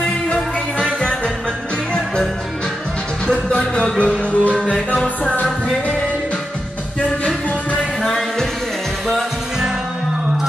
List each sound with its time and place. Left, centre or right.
0.3 s music: centre
3.3 s music: centre
8.0 s music: centre